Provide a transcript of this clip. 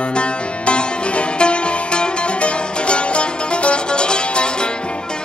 (no speech)